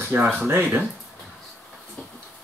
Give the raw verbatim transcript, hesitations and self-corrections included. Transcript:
Jaar geleden.